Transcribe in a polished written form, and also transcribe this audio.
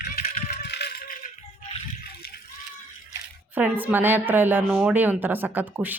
Friends ಮನೆ ಹತ್ರ ಎಲ್ಲ ನೋಡಿ ಒಂಥರ ಸಖತ್ ಖುಷಿ.